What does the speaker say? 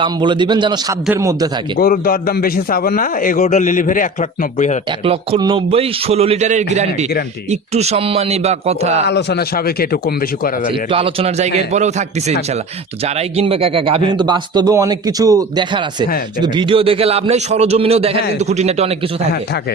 দাম বলে দিবেন যেন সাধ্যের মধ্যে থাকে। গরুর দরদাম বেশি চাবো না, এই গরুটা লিলি ফেরে 1,90,000 টাকা। 1,90,000, 16 লিটারের গ্যারান্টি। গ্যারান্টি। একটু সম্মানী বা কথা আলোচনা সাপেক্ষে একটু কম বেশি করা যাবে। একটু আলোচনার জায়গা এরপরেও থাকতেছে ইনশাল্লাহ। তো যারাই কিনবে কাকা, গাভী কিন্তু বাস্তবে অনেক কিছু দেখার আছে, শুধু ভিডিও দেখে লাভ নেই, সরজমিনেও দেখার কিন্তু খুঁটিনাটি অনেক কিছু থাকে। থাকে।